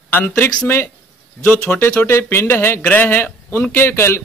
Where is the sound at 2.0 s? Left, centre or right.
Left.